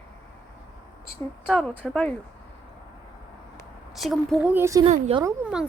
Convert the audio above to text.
진짜로 제발요. 지금 보고 계시는 여러분만.